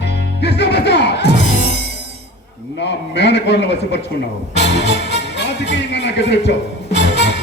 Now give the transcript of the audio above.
కృష్ణప్రసాద్, నా మేనకోడలను వశపరుచుకున్నావు, రాజకీయంగా నాకు ఎదురొచ్చావు.